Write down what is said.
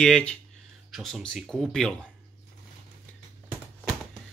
Čo som si kúpil.